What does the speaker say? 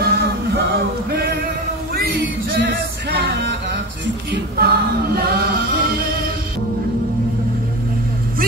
Hoping we just have to keep on loving.